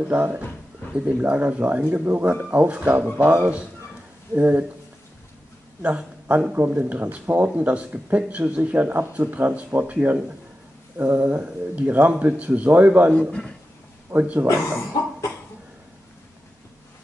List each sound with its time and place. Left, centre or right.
0.0 s speech: right
5.8 s speech: right
14.1 s speech: right
15.0 s cough: left